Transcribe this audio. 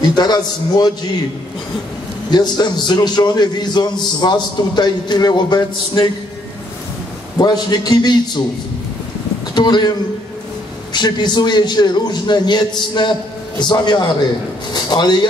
I teraz młodzi, jestem wzruszony, widząc was tutaj tyle obecnych, właśnie kibiców, którym przypisuje się różne niecne zamiary. Ale ja